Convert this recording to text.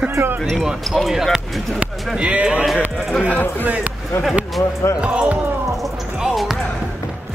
Anyone? Oh yeah. Yeah. Oh, right.